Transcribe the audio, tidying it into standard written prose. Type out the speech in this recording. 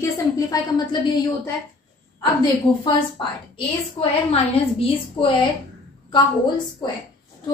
है, सिंप्लीफाई का मतलब यही होता है। अब देखो first part a square minus b square का होल स्क्वायर। तो